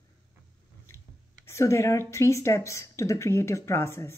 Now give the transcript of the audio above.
So there are three steps to the creative process.